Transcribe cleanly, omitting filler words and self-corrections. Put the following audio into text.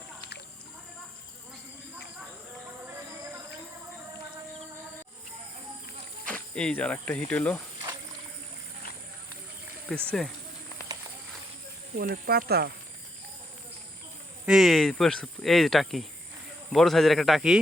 এই যার একটা হিট হইলো, পেছে অনেক পাতা। এই এই টাকি, বড় সাইজের একটা টাকি।